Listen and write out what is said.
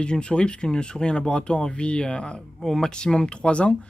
D'une souris, puisqu'une souris en laboratoire vit au maximum 3 ans.